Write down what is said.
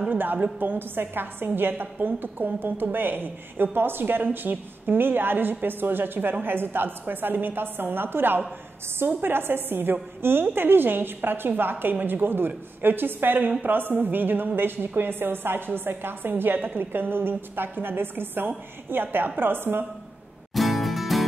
www.secarsemdieta.com.br. Eu posso te garantir que milhares de pessoas já tiveram resultados com essa alimentação natural, super acessível e inteligente para ativar a queima de gordura. Eu te espero em um próximo vídeo. Não deixe de conhecer o site do Secar Sem Dieta clicando no link que está aqui na descrição e até a próxima!